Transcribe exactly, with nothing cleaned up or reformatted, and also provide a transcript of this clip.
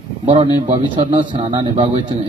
Borokni bobisot no swnamnani bagwi chwng.